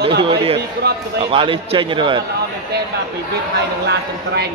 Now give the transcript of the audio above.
មួយទៀតបាល់នេះចេញទៅបាទ ល្អមែនទែនបាទពីវិតហើយនឹងឡាសន្ត្រែង។